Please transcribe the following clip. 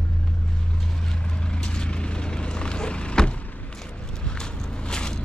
(no speech)